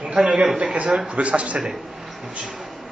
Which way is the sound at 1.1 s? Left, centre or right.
Right.